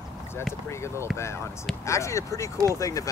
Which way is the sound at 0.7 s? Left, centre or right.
Left.